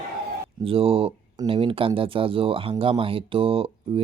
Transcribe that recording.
जो नवीन कांद्याचा जो हंगाम आहे तो.